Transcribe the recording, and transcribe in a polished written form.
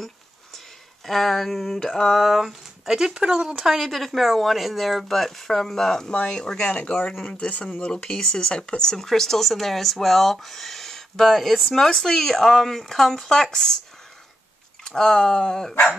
And I did put a little tiny bit of marijuana in there, but from my organic garden, there's some little pieces. I put some crystals in there as well. But it's mostly complex.